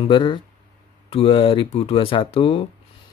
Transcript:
2021.